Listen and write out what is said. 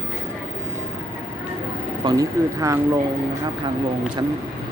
ฝั่งนี้คือทางลงนะครับ ทางลงชั้น